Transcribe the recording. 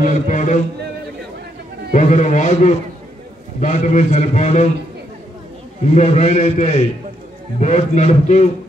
చనిపోవడం, ఒకరు వాగు దాటిపోయి చనిపోవడం, ఇంకొక ఆయన అయితే బోట్ నడుపుతూ.